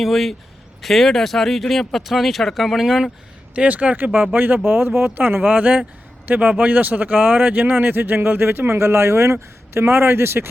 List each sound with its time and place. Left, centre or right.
0.0 s speech: centre
3.5 s a man's voice: right